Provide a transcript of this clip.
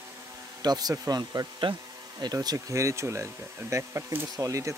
টপসের front পার্টটা এটা হচ্ছে ঘেরে চলে আসবে, আর ব্যাক পার্ট কিন্তু সলিডে।